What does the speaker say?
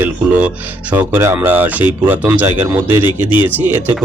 গুলো সহকারে আমরা সেই পুরাতন জায়গার মধ্যে রেখে দিয়েছি। এতে।